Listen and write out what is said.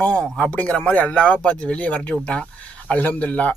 அப்படிங்கிற மாதிரி அல்லாவா பார்த்து வெளியே விரட்டி விட்டான். அல்ஹம்துலில்லாஹ்.